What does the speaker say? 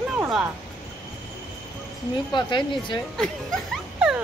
होना। मी पता ही नहीं से।